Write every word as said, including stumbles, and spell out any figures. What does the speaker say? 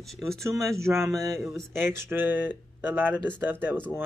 It was too much drama. It was extra. A lot of the stuff that was going